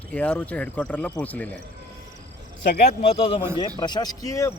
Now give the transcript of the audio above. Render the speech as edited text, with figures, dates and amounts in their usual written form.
AROच्या हेडक्वार्टरला पोहोचलेले आहेत. सगळ्यात महत्त्वाचं म्हणजे प्रशासकीय.